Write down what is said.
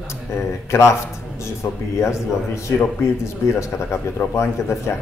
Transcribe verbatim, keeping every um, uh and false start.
ε, craft ζυθοποιίας, δηλαδή χειροποίητης μπύρας κατά κάποιο τρόπο, αν και δεν φτιάχνει.